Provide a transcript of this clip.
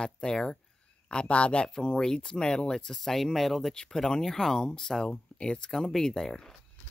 Right there. I buy that from Reed's Metal. It's the same metal that you put on your home, so it's going to be there.